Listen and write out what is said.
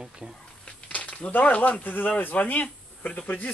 Ну давай, ладно, ты давай звони, предупреди.